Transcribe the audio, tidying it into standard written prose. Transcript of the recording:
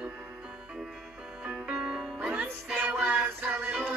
Once there was a little